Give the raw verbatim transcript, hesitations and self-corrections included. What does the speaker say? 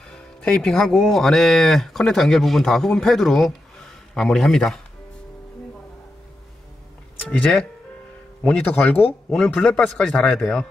테이핑하고 안에 커넥터 연결 부분 다 흡음 패드로 마무리합니다. 이제 모니터 걸고 오늘 블랙박스까지 달아야 돼요.